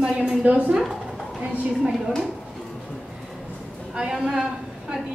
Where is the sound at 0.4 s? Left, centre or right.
Right.